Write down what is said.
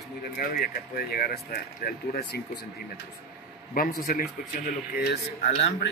Muy delgado y acá puede llegar hasta de altura 5 centímetros. Vamos a hacer la inspección de lo que es alambre.